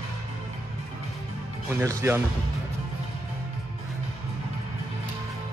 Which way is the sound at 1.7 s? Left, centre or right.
Centre.